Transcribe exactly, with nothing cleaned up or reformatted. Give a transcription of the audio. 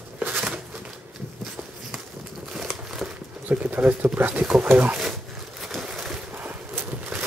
Vamos a quitar este plástico feo.